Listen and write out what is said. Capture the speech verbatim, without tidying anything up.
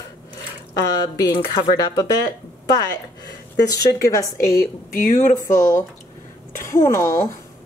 uh, being covered up a bit, but this should give us a beautiful tonal.